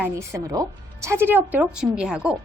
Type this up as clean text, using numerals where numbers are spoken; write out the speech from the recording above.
있으므로 차질이 없도록 준비하고.